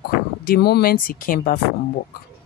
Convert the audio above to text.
The moment he came back from work.